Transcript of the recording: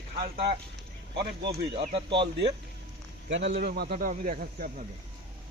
খালটা অনেক গভীর, অর্থাৎ তল দিয়ে ক্যানেলের ওই মাথাটা আমি দেখাচ্ছি আপনাদের।